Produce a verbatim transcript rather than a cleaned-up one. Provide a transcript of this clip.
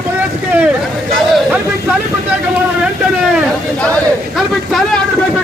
ఆంధ్రప్రదేశ్కి కల్పించాలి ప్రత్యేక హోదా వెంటనే కల్పించాలి ఆంధ్రప్రదేశ్.